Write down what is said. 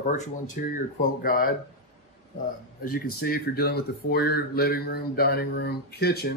Virtual interior quote guide. As you can see, if you're dealing with the foyer, living room, dining room, kitchen,